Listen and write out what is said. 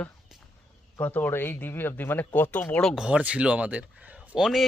কত বড় এই ডিবি অবধি, মানে কত বড় ঘর ছিল আমাদের, অনেক।